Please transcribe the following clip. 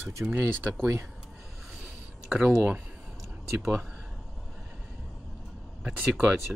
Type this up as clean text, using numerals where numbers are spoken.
У меня есть такой крыло, типа отсекатель.